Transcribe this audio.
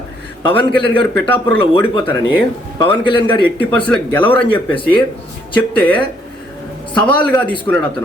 పవన్ కళ్యాణ్ గారు పిఠాపురంలో ఓడిపోతారని, పవన్ కళ్యాణ్ గారు ఎట్టి పరిస్థితుల్లో గెలవరని చెప్పేసి చెప్తే సవాల్గా తీసుకున్నాడు అతను.